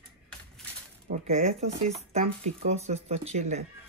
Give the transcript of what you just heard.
Porque estos sí están picosos, estos chiles.